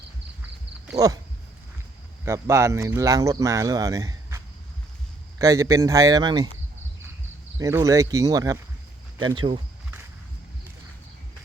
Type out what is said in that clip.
โอ้ กลับบ้านนี่ล้างรถมาหรือเปล่าเนี่ย ใกล้จะเป็นไทยแล้วมั้งนี่ ไม่รู้เลยกี่งวดครับ จันชู